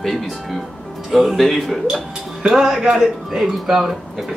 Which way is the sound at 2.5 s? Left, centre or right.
Centre.